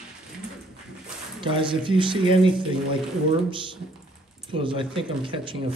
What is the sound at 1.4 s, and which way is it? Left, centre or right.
Speech, centre.